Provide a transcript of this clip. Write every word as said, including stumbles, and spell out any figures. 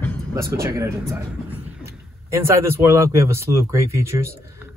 Let's go check it out inside. Inside this Warlock, we have a slew of great features.